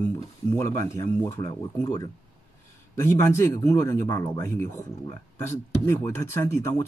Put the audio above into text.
摸了半天摸出来我工作证。那一般这个工作证就把老百姓给唬住了。但是那会儿他三弟当我。